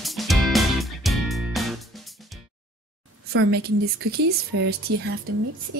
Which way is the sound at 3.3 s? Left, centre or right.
Right.